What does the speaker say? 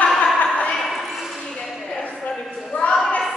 Plant your feet when you get there. That's funny. We're all gonna.